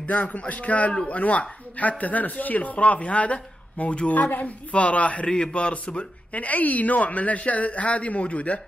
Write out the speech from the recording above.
قدامكم اشكال وأنواع، حتى ثانوس الشيء الخرافي هذا موجود. هذا عندي. فرح، ريبر، سوبر، يعني اي نوع من الأشياء هذه موجودة.